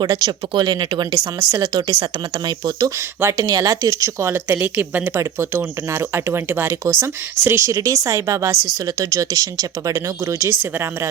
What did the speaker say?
కూడా చెప్పుకోలేనటువంటి సమస్యలతోటి సతమతమైపోతూ వాటిని ఎలా తీర్చుకోవాలో తెలియక ఇబ్బంది పడిపోతూ ఉంటున్నారు. అటువంటి వారి కోసం శ్రీ షిరిడి సాయిబాబా ఆశీస్సులతో జ్యోతిష్యం చెప్పబడును. గురూజీ శివరామరాజు.